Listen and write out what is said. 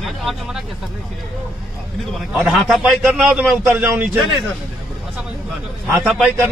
आपने मना किया सर, नहीं। और हाथापाई करना हो तो मैं उतर जाऊं नीचे। नहीं सर, हाथापाई करना।